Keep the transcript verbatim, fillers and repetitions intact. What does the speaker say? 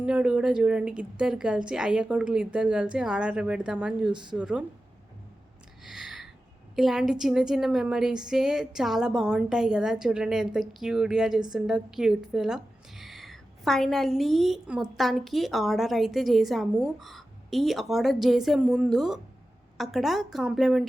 చిన్నోడు కూడా చూడండి, ఇద్దరు కలిసి, అయ్య కొడుకులు ఇద్దరు కలిసి ఆర్డర్ పెడదామని చూస్తుర్రు. ఇలాంటి చిన్న చిన్న మెమరీసే చాలా బాగుంటాయి కదా. చూడండి ఎంత క్యూట్గా చేస్తుండో, cute fellow. Finally మొత్తానికి ఆర్డర్ అయితే చేసాము. ఈ ఆర్డర్ చేసే ముందు అక్కడ కాంప్లిమెంటరీ.